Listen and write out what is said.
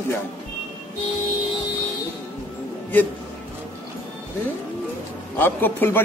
ये आपको फुल।